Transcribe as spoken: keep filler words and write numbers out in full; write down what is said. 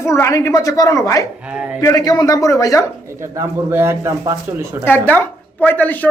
Full running ডিম বাচ্চা করানো ভাই। হ্যাঁ। পেয়ারটা কেমন দাম পড়বে ভাইজান? এটার দাম পড়বে একদম পাঁচচল্লিশশো টাকা। একদম পঁয়তাল্লিশশো।